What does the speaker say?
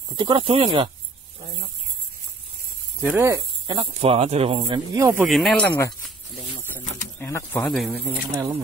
Berarti kurang doyan ya? Enak. Jadi enak banget dari wong kene. Iya apa gini nelem kah? Ada yang makan juga. Enak banget ya ini nelem.